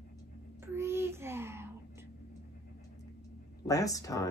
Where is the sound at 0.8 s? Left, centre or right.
Centre.